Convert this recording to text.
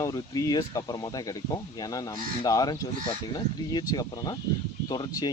ஒரு 3 இயர்ஸ்க்கு அப்புறமா தான் கிடைக்கும். ஏன்னா இந்த ஆரஞ்சு வந்து பார்த்திங்கன்னா 3 இயர்ஸ்க்கு அப்புறம் தான் தொடர்ச்சியாக.